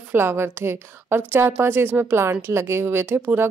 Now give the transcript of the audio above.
Flower थे और 4-5 इसमें प्लांट लगे हुए थे। पूरा।